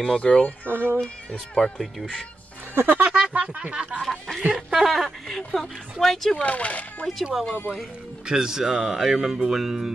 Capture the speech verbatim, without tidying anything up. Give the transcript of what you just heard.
Emo girl Uh-huh. and sparkly douche. Why Chihuahua? Why Chihuahua boy? Because uh, I remember when.